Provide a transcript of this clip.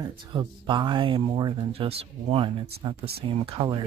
To buy more than just one. It's not the same color.